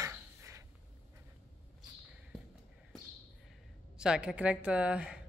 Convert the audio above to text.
Sa, ik ha krekt